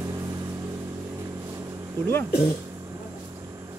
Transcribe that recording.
පුළුවන්.